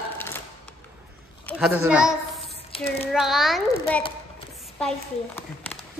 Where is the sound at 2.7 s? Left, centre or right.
Centre.